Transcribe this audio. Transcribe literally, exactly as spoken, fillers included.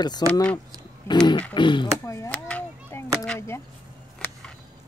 Persona. Rojo allá, tengo dos ya.